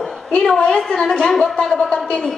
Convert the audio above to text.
ನೀನು ವಯಸ್ಸು ನನಗೆ ಹೆಂಗ್ ಗೊತ್ತಾಗಬೇಕಂತೀನಿ?